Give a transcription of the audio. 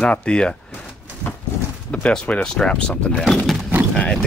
Not the best way to strap something down. I